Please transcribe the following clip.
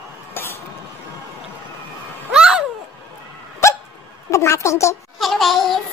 बदमाश कहीं के। Hello guys.